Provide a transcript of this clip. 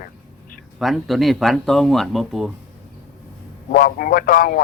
ฝันตัวนี้ฝันต่องวดบ่ปู่ บ่ต้อง